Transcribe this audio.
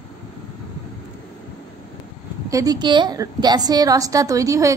এদিকে গ্যাসে রসটা তৈরি হয়ে